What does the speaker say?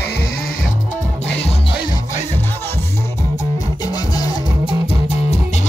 (no speech)